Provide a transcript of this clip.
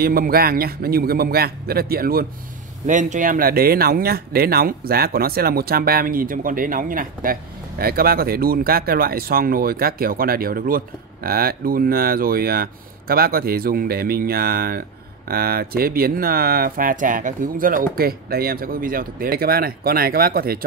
Mâm gang nhá, nó như một cái mâm gang rất là tiện luôn. Lên cho em là đế nóng nhá, đế nóng, giá của nó sẽ là 130.000 cho một con đế nóng như này. Đây. Đấy, các bác có thể đun các cái loại xoong nồi các kiểu con đà điểu được luôn. Đấy, đun rồi các bác có thể dùng để mình chế biến pha trà các thứ cũng rất là ok. Đây em sẽ có video thực tế. Đây các bác này, con này các bác có thể cho.